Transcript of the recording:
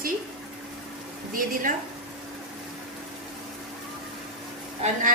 দিয়ে দিলাম। আর।